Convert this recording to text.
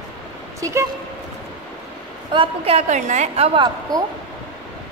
ठीक है। अब आपको क्या करना है, अब आपको